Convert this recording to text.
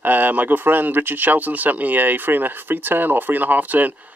My good friend Richard Shelton sent me a free turn or 3.5 turn.